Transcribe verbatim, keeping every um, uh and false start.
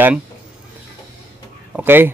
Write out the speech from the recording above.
Yan. Okay.